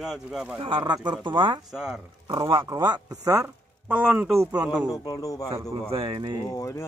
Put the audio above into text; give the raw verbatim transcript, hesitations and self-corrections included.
Juga, Pak. Karakter tua, besar. Keruak-keruak besar, pelentu-pelentu. Pelentu-pelentu, Pak, itu, Pak. Bonsai ini. Oh, ini.